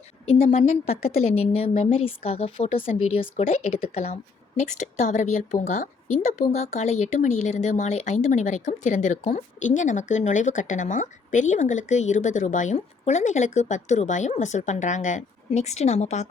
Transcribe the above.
இந்த மன்னன் பக்கத்தில் நின்று மெமரிஸ்க்காக photos and videos கூட எடுத்துக்கலாம். நெக்ஸ்ட் தாவரவியல் பூங்கா. இந்த பூங்கா காலை 8 மணியிலிருந்து மாலை 5 மணி வரைக்கும் திறந்திருக்கும். இங்கே நமக்கு நுழைவு கட்டணமாக பெரியவங்களுக்கு 20 ரூபாயும் குழந்தைகளுக்கு 10 ரூபாயும் வசூல் பண்ணுறாங்க. நெக்ஸ்ட் நாம பார்க்க